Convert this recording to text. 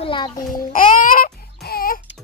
गुलाबी।